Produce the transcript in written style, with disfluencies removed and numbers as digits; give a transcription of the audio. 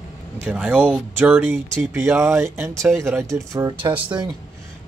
Okay, my old dirty TPI intake that I did for testing.